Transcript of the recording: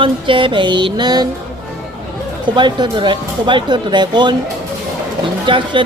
번째 베이는 코발트 드래곤 닌자.